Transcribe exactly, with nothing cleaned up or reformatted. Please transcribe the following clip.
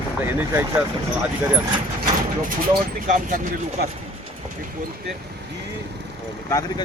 N H आयच्या अधिकारी असतील किंवा पुलावरती काम करणारे लोक असतील, ते कोणते ही नागरिकांची.